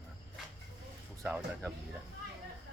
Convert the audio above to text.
ลูกสาวอาจารย์ชวีนะ